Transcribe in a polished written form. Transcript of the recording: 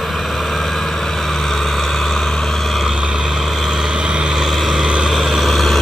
(no speech)